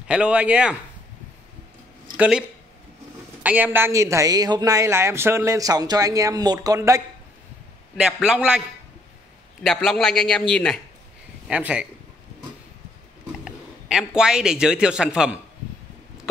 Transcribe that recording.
Hello anh em. Clip anh em đang nhìn thấy hôm nay là em Sơn lên sóng cho anh em một con deck đẹp long lanh. Đẹp long lanh anh em nhìn này. Em quay để giới thiệu sản phẩm.